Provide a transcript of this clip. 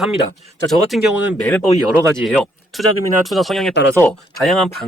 합니다. 자, 저 같은 경우는 매매법이 여러 가지예요. 투자금이나 투자 성향에 따라서 다양한